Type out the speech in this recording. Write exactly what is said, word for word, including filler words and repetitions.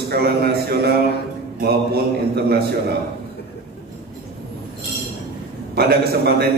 Skala nasional maupun internasional. Pada kesempatan